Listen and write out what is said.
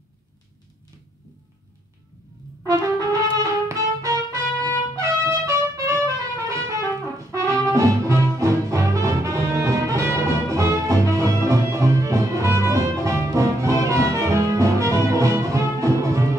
(no speech)